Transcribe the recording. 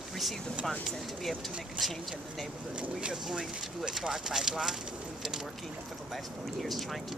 Receive the funds and to be able to make a change in the neighborhood. We are going to do it block by block. We've been working for the last 4 years trying to